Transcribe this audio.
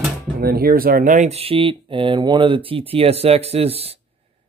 And then here's our ninth sheet, and one of the TTSXs.